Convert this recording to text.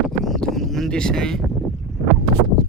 વરુણ દેવનું મંદિર છે અહીં.